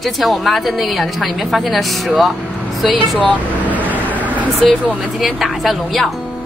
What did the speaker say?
之前我妈在那个养殖场里面发现了蛇，所以说我们今天打一下农药。